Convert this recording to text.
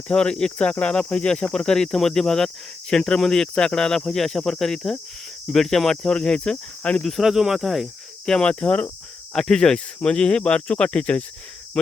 माथ्यावर एकचा आकडा आला पाहिजे. अशा प्रकारे इथं मध्यभागात सेंटरमध्ये एकचा आकडा आला पाहिजे. अशा प्रकारे इथं बेडच्या माथ्यावर घ्यायचं आणि दुसरा जो माथा आहे त्या माथ्यावर 48, म्हणजे हे 12 चोक 48.